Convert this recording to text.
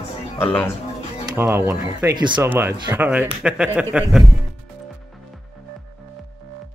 Alone. Oh, wonderful. Thank you so much. All right. Thank you, thank you.